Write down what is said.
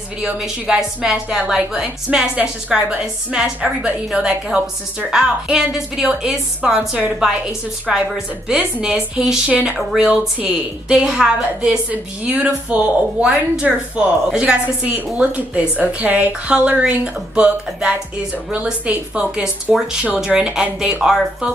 Video, make sure you guys smash that like button, smash that subscribe button, smash every button you know that can help a sister out. And this video is sponsored by a subscriber's business, Haitian Realty. They have this beautiful, wonderful, as you guys can see, look at this, okay, coloring book that is real estate focused for children, and they are